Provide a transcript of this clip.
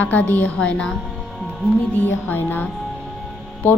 টাকা দিয়ে হয় না, ভূমি দিয়ে হয় না।